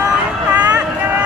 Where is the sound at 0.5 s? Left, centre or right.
Right.